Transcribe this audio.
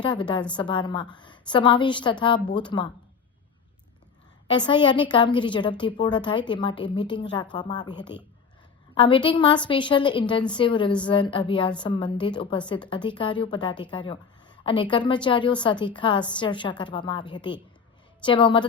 વિધાનસભામાં સમાવેશ તથા બૂથમાં એસઆઈઆરની કામગીરી ઝડપથી પૂર્ણ થાય તે માટે મીટિંગ રાખવામાં આવી હતી. આ મીટિંગમાં special intensive revision અભિયાન સંબંધિત ઉપસ્થિત અધિકારીઓ, પદાધિકારીઓ અને કર્મચારીઓ સાથે ખાસ ચર્ચા કરવામાં આવી હતી, જેમાં મત